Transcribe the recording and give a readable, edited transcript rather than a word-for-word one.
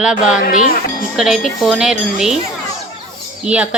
బాగుంది. ఇక్కడైతే కోనేరు ఉంది. ఈ అక్క.